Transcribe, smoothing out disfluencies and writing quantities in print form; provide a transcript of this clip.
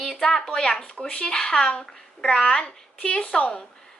จ้าตัวอย่างสกูชี่ทางร้านที่ส่ง